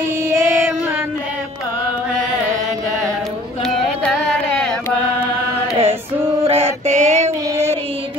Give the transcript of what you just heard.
ये मन पावे गुरु के दरबार। सूरत मेरी।